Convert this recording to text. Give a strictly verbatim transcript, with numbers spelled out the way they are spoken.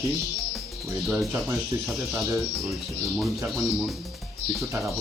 ওই দয়াল চাকমার স্ত্রীর সাথে তাদের ওই মহিম চাকমার কিছু টাকা।